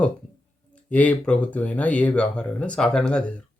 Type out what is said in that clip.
అవుతుంది. ఏ ప్రభుత్వమైనా ఏ వ్యవహారమైనా సాధారణంగా అదే జరుగుతుంది.